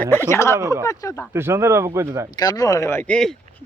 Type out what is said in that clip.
সুন্দরভাবে কর। তুই সুন্দরভাবে কইতে থাক। কাটবো না রে ভাই কি?